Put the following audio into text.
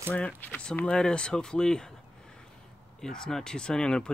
Plant some lettuce. Hopefully it's not too sunny. I'm going to put